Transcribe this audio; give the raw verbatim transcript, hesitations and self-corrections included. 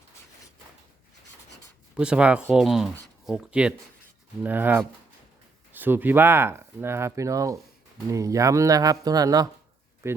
พฤษภาคม หกสิบเจ็ด นะครับ สูตรพี่บ้านะครับพี่น้องนี่ย้ำนะครับทุกท่านเนาะเป็น